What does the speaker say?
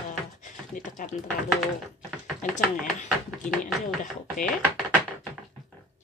ditekan terlalu kencang ya. Begini aja udah oke.